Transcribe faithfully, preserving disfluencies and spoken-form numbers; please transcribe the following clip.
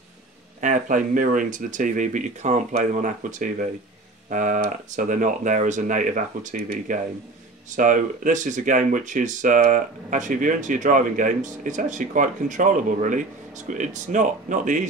AirPlay mirroring to the T V, but you can't play them on Apple T V. Uh, so they're not there as a native Apple T V game. So this is a game which is, uh, actually, if you're into your driving games, it's actually quite controllable, really. It's, it's not, not the easiest.